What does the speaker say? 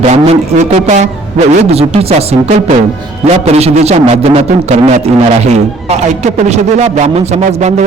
ब्राह्मण एकोपा व एकजुटीचा संकल्प या परिषदेच्या माध्यमातून करण्यात येणार आहे. ऐक्य परिषदेला ब्राह्मण समाज बांधव.